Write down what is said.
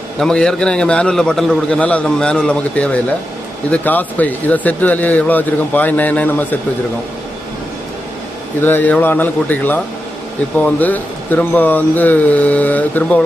நமக்கு ஏற்கனவே எங்கள் மேனுவலில் பட்டன் கொடுக்கறனால அது நம்ம மேனுவல் நமக்கு தேவையில்லை. இது காஸ் பை. இதை செட்டு வேல்யூ எவ்வளோ வச்சுருக்கோம்? 0.99 நம்ம செட் வச்சுருக்கோம். இதில் எவ்வளோ ஆனாலும் கூட்டிக்கலாம். இப்போ வந்து திரும்ப.